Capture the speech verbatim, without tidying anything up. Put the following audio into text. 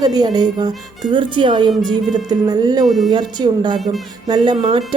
അടയുക. തീർച്ചയായും ജീവിതത്തിൽ നല്ല ഒരു ഉയർച്ചയുണ്ടാകും, നല്ല മാറ്റം.